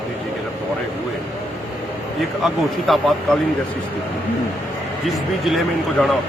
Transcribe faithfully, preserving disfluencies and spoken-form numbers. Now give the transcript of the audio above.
जी के जब दौरे हुए, एक अघोषित आपातकालीन जैसी स्थिति, जिस भी जिले में इनको जाना होता।